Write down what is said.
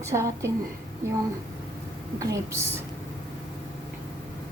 Sa atin yung grapes.